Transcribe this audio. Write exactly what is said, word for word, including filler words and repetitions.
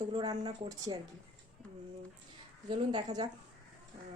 ওগুলো রান্না করছি আর কি। চলুন দেখা যাক।